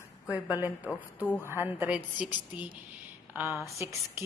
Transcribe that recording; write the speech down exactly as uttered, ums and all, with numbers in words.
Equivalent of two hundred sixty-six.